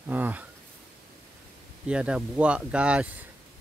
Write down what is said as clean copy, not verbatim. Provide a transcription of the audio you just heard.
Tiada buah guys.